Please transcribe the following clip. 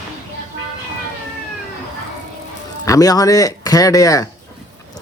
আমি ওখানে খেয়ে ডেয়া।